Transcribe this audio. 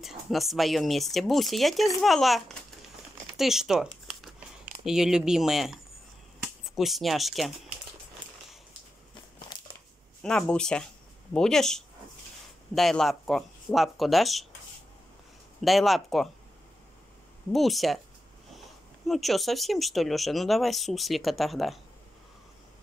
На своем месте. Буся, я тебя звала. Ты что? Ее любимые вкусняшки. На, Буся, будешь? Дай лапку. Лапку дашь? Дай лапку. Буся. Ну что, совсем что ли уже? Ну давай суслика тогда.